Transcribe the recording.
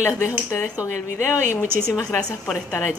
Los dejo a ustedes con el video y muchísimas gracias por estar allí.